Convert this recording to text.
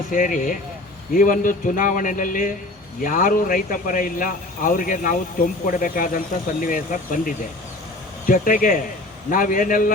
ಸೇರಿ ಈ ಒಂದು ಚುನಾವಣೆಯಲ್ಲಿ ಯಾರು ರೈತ ಪರ ಇಲ್ಲ, ಅವರಿಗೆ ನಾವು ಚೊಂಬು ಕೊಡಬೇಕಾದಂಥ ಸನ್ನಿವೇಶ ಬಂದಿದೆ. ಜೊತೆಗೆ ನಾವೇನೆಲ್ಲ.